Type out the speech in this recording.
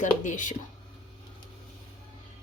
કરી દઈશું.